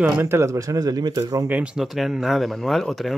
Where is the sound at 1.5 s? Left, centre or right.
Right.